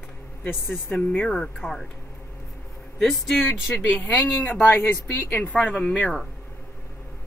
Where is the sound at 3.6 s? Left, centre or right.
Left.